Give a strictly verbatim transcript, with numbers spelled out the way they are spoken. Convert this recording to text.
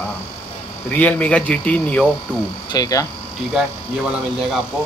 हाँ, रियलमी का G T neo to. ठीक है। ठीक है, ये वाला मिल जाएगा आपको।